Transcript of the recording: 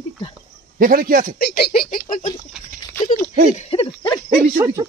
এখানে কি আছে? এই নিচের দিকে।